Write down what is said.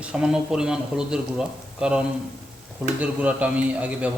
সামান্য পরিমাণ হলুদের গুঁড়া, কারণ হলুদের গুঁড়াটা আমি আগে ব্যবহার।